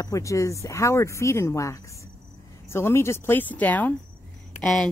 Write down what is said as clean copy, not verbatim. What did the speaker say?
Which is Howard Feed-N-Wax. So let me just place it down and